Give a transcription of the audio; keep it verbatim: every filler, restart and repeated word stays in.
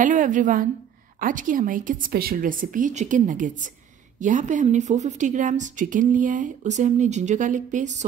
Hello everyone, आज की हमारी kids special recipe है चिकन नगेट्स। यहाँ पे हमने चार सौ पचास ग्राम्स चिकन लिया है, उसे हमने ginger garlic paste.